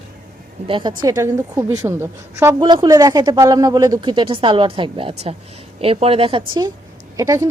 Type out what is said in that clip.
দেখাচ্ছি, এটা কিন্তু খুবই সুন্দর। সবগুলো খুলে দেখাইতে পারলাম না বলে দুঃখিত। এটা সালোয়ার থাকবে। আচ্ছা, এরপরে দেখাচ্ছি, এটা কিন্তু।